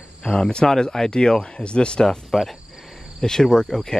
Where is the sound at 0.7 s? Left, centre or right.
Left.